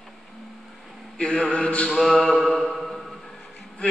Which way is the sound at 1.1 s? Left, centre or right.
Left.